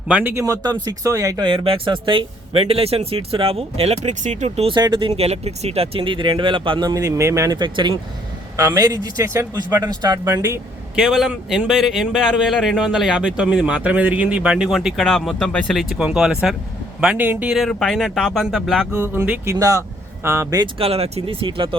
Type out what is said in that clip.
బండికి మొత్తం 6 8 air bags వస్తాయి. వెంటిలేషన్ సీట్స్ రావు. Electric seat two side దీనికి ఎలక్ట్రిక్ సీట్ వచ్చింది. ఇది 2019 May manufacturing, May registration, push button start బండి. కేవలం 86,259 మాత్రమే తిరిగింది. ఈ బండి కొంటే ఇక్కడ మొత్తం పైసలు ఇచ్చి కొనుక్కోవాలి సార్. బండి ఇంటీరియర్ పైన టాప్ అంతా బ్లాక్ ఉంది, కింద బేజ్ కలర్ వచ్చింది సీట్లతో.